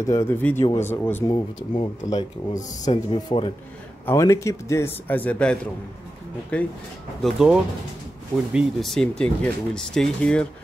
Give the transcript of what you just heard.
The video was moved like it was sent before. I want to keep this as a bedroom. Okay, the door will be the same thing here. It will stay here.